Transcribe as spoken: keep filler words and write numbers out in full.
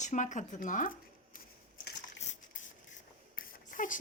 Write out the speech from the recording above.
Açmak adına. Saç.